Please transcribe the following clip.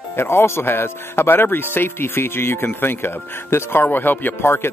It also has about every safety feature you can think of. This car will help you park it.